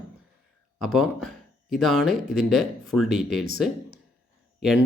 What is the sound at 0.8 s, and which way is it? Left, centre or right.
Speech, centre.